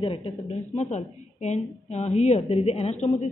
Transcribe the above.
The rectus abdominis muscle, and here there is an anastomosis.